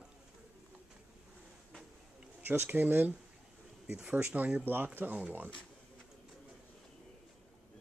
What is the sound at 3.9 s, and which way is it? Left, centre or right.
Speech, centre.